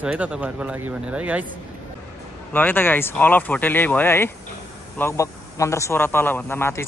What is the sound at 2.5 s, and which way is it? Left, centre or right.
Speech, centre.